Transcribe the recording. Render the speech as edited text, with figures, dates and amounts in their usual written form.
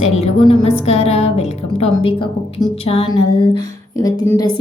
ಎಲ್ರಿಗೂ ನಮಸ್ಕಾರ. Welcome to Ambika cooking channel. ಇವತ್ತಿನ ರೆಸಿಪಿ.